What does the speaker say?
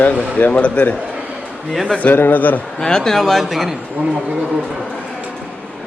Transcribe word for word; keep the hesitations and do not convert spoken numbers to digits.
ಏನ್ ಮಾಡತ್ತೀರಿ ಸರ್? ಏನದಾರ? ನಾ ಹೇಳ್ತೇನೆ, ಬಾಯ್ ತೆಗಿನಿ.